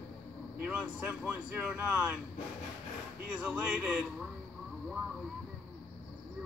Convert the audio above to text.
He runs 10.09. He is elated.